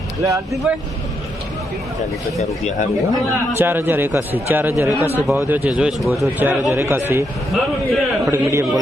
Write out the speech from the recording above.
એટલે હાર્દિકભાઈ. 40-50 રૂપિયા સારું. 4081, 4081 ભાવ થયો છે. જોઈ શકો છો, 4081. થોડીક મીડિયમ.